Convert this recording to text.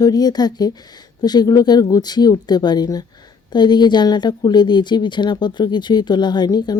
ছড়িয়ে থাকে, তো সেগুলোকে আর গুছিয়ে উঠতে পারি না। তো এদিকে জানলাটা খুলে দিয়েছি, বিছানাপত্র কিছুই তোলা হয়নি, কারণ।